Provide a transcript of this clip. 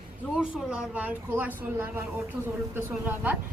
Zor sorular var, kolay sorular var, orta zorlukta sorular var.